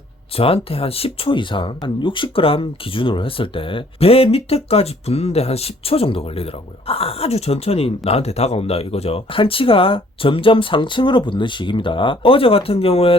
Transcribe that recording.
저한테 한 10초 이상, 한 60g 기준으로 했을 때 배 밑에까지 붙는데 한 10초 정도 걸리더라고요. 아주 천천히 나한테 다가온다 이거죠. 한치가 점점 상층으로 붙는 시기입니다. 어제 같은 경우에